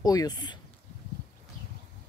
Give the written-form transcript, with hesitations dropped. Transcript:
Uyuz.